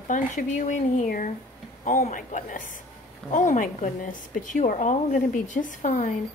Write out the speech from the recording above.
Bunch of you in here. Oh my goodness. Oh my goodness. But you are all going to be just fine.